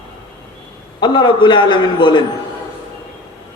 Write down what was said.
আল্লাহ রাব্বুল আলামিন বলেন।